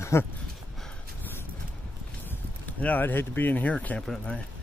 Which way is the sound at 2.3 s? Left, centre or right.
Left.